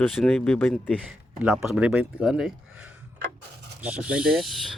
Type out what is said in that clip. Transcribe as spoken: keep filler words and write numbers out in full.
nine twenty. Lapas ba twenty kan eh? Lapas twenty yes.